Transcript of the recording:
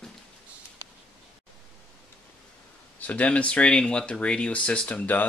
So demonstrating what the radio system does.